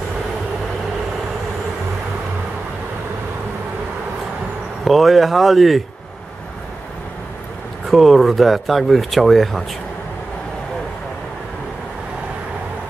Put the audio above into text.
Pojechali! Kurde, tak bym chciał jechać.